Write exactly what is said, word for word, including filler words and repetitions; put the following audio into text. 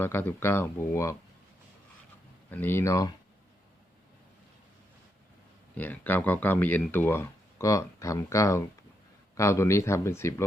ร้อยเก้าสิบเก้า บวก อันนี้เนาะ เนี่ย เก้าร้อยเก้าสิบเก้า มี n ตัว ก็ทำเก้า เก้า ตัวนี้ทำเป็น สิบ